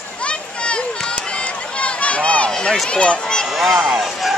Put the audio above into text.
Wow. Nice quad. Wow.